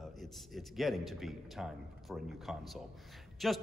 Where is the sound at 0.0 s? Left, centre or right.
Centre.